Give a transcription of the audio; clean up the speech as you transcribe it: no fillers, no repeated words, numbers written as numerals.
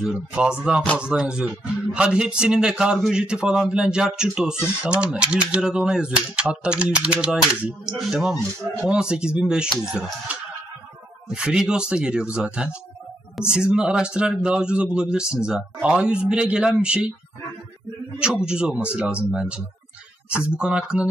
Fazladan fazladan yazıyorum. Hadi hepsinin de kargo ücreti falan filan cart curt olsun. Tamam mı? 100 lira da ona yazıyorum. Hatta bir 100 lira daha yazayım. Tamam mı? 18.500 lira. FreeDOS da geliyor bu zaten. Siz bunu araştırarak daha ucuza bulabilirsiniz ha. A101'e gelen bir şey çok ucuz olması lazım bence. Siz bu konu hakkında